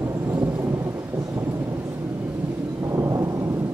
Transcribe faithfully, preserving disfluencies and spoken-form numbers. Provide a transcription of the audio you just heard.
(no speech)